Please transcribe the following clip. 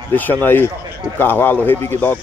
Deixando aí o cavalo Rei Big Dog.